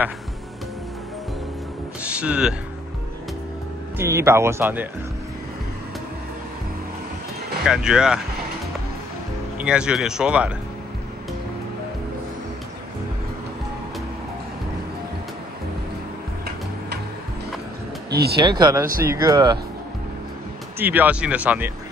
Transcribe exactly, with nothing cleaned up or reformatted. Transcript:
是第一百货商店，感觉啊，应该是有点说法的。以前可能是一个地标性的商店。